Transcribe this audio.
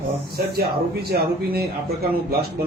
સાહેબ, જે આરોપી છે, આરોપીને આ પ્રકારનો બ્લાસ્ટ.